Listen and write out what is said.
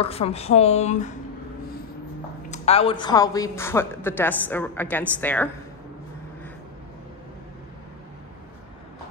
Work from home, I would probably put the desk against there.